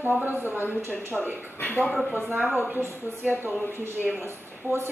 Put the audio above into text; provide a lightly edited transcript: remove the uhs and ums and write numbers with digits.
Obrazovan učen čovjek, dobro poznavao tursku svjetovnu književnost.